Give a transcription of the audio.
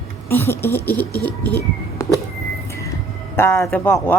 แต่จะบอกว่า